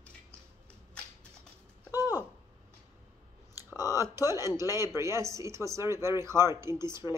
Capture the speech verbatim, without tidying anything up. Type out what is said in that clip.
Oh, oh, toil and labor. Yes, it was very, very hard in this relationship.